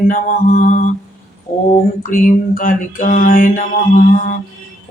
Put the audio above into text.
নমঃ। ওম ক্রিম কালিকায় নমঃ।